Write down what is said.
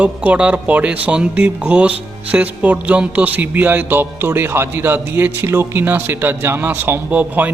করার পরে সন্দীপ ঘোষ শেষ পর্যন্ত সিবিআই দপ্তরে হাজিরা দিয়েছিল কিনা সেটা জানা সম্ভব হয়নি।